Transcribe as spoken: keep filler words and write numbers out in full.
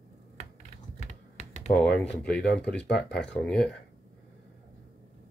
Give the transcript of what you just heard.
Oh, I haven't completed. I haven't put his backpack on yet.